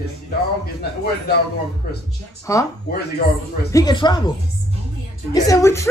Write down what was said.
Dog is not. Where's the dog going for Christmas? Huh? Where is he going for Christmas? He can travel. He said we.